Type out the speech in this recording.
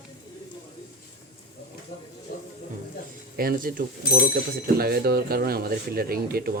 এখানে হচ্ছে একটু বড় ক্যাপাসিটার লাগাই দেওয়ার কারণে আমাদের ফিল্টারিংটা একটু।